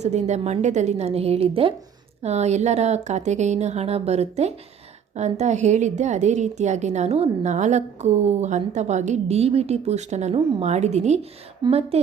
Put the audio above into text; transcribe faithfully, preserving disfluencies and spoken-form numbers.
ದಿವಸದಿಂದ ಮಂಡ್ಯದಲ್ಲಿ ನಾನು ಹೇಳಿದ್ದೆ, ಎಲ್ಲರ ಖಾತೆಗೆ ಏನು ಹಣ ಬರುತ್ತೆ ಅಂತ ಹೇಳಿದ್ದೆ. ಅದೇ ರೀತಿಯಾಗಿ ನಾನು ನಾಲ್ಕು ಹಂತವಾಗಿ D B T ಪೋಸ್ಟನ್ನು ಮಾಡಿದ್ದೀನಿ. ಮತ್ತು.